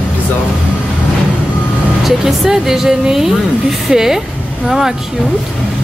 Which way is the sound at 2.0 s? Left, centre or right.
Centre.